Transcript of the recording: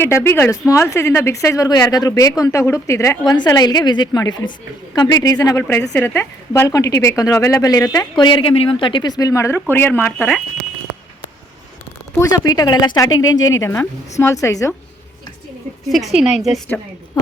ಡಬ್ಬಿಗಳು small ಸೈಜಿಂದ big ಸೈಜ್ವರೆಗೂ ಯಾರಿಗಾದ್ರೂ ಬೇಕು ಅಂತ ಹುಡುಕ್ತಿದ್ರೆ ಒಂದ್ಸಲ ಇಲ್ಲಿಗೆ ವಿಸಿಟ್ ಮಾಡಿ friends. Complete reasonable prices ಇರುತ್ತೆ. ಬಲ್ಕ್ ಕ್ವಾಂಟಿಟಿ ಬೇಕಂದ್ರೂ ಅವೈಲೇಬಲ್ ಇರುತ್ತೆ. ಕೊರಿಯರ್ಗೆ minimum 30 piece bill ಮಾಡಿದ್ರು ಕೊರಿಯರ್ ಮಾಡ್ತಾರೆ. ಪೂಜಾ ಪೀಠಗಳೆಲ್ಲ ಸ್ಟಾರ್ಟಿಂಗ್ ರೇಂಜ್ ಏನಿದೆ ma'am? Small size 69 just.